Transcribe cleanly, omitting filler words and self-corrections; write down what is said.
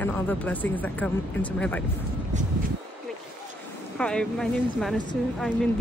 And all the blessings that come into my life. Hi, my name is Madison. I'm in